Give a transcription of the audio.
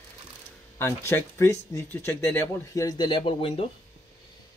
And check, please, need to check the level. Here is the level window.